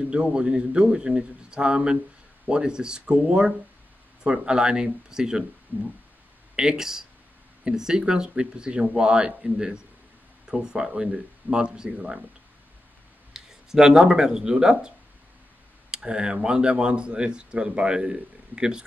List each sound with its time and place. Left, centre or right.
0.1 s a man's voice: centre
13.3 s speech: centre
15.9 s speech: centre